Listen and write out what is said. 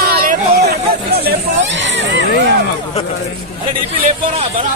అరే డిపి లేపోరా.